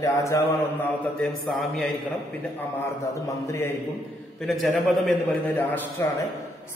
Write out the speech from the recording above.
രാജാവാണ് ഒന്നാമത്തെ, അദ്ദേഹം സ്വാമിയായിരിക്കണം. പിന്നെ അമാർദ, അത് മന്ത്രിയായിരിക്കും. പിന്നെ ജനപദം എന്ന് പറയുന്നത് രാഷ്ട്രമാണ്.